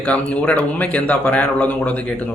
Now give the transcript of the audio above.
നൂറയുടെ ഉമ്മയ്ക്ക് എന്താ പറയാനുള്ളതും കൂടെ ഒന്ന് കേട്ടു.